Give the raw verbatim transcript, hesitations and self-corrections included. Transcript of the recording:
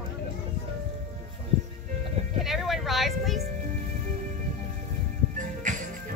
Can everyone rise, please?